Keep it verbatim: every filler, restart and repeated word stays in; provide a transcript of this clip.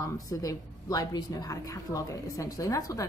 Um, so they libraries know how to catalog it, essentially. And that's what that